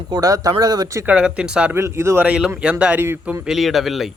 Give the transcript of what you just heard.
கூட தமிழக வெற்றிக் கழகத்தின் சார்பில் இதுவரையிலும் எந்த அறிவிப்பும் வெளியிடவில்லை.